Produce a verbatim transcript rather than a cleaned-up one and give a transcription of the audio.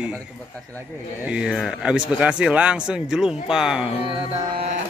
Balik ke Bekasi lagi ya guys. Iya, habis Bekasi langsung Jelumpang. Dadah.